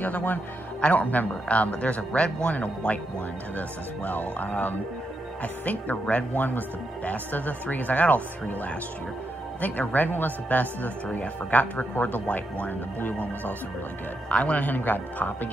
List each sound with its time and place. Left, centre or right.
0.0 s a man's voice: left
9.6 s a man's voice: left